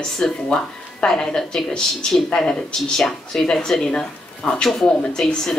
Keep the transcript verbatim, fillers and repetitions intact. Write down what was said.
四福啊带来的这个喜庆，带来的吉祥。所以在这里呢，啊，祝福我们这一次的。